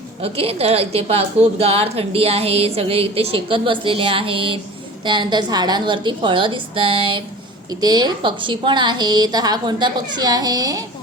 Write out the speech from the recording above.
Okay, तर इथे पहा, खूप गार थंडी आहे, सगळे इथे शेकत बसलेले आहेत. त्यानंतर झाडांवरती फळं दिसत आहेत. इथे पक्षी पण आहे. तर हा कोणता पक्षी आहे?